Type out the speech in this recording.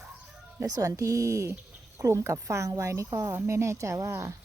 และส่วนที่คลุมกับฟางไว้นี่ก็ไม่แน่ใจว่า